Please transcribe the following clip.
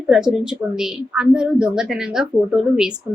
ప్రచురించుకుంది. అందరూ దొంగతనంగా ఫోటోలు వేసుకున్నారు.